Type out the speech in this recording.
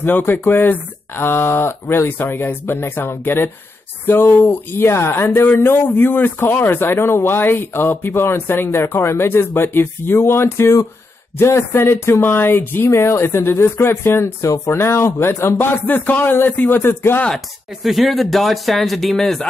No quick quiz. Really sorry guys, but next time I'll get it. So yeah, and there were no viewers' cars. I don't know why people aren't sending their car images, but if you want to, just send it to my Gmail. It's in the description. So for now, let's unbox this car and let's see what it's got. So here the Dodge Challenger Demon is.